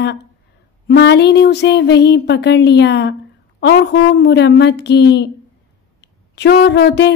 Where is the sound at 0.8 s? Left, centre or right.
Left.